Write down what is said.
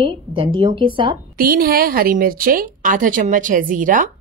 डंडियों के साथ। 3 है हरी मिर्चें, आधा चम्मच है जीरा।